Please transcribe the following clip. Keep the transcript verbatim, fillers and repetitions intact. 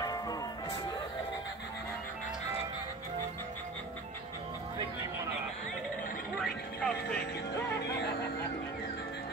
Makes me wanna break something.